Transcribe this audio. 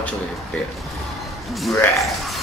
8 de pedo.